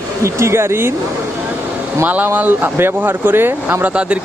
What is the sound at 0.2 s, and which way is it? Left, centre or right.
Speech, right.